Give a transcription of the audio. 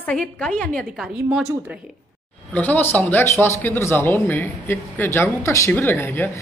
सहित कई अन्य अधिकारी मौजूद रहे। डॉक्टर साहब, सामुदायिक स्वास्थ्य केंद्र जालौन में एक जागरूकता शिविर लगाया गया।